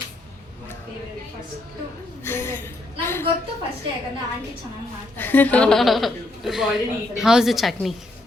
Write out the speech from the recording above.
ನಮ್ಗೆ ಗೊತ್ತು ಫಸ್ಟೇ, ಯಾಕಂದ್ರೆ ಆಂಟಿ ಚೆನ್ನಾಗಿ ಮಾಡ್ತಾರೆ. How's the chutney?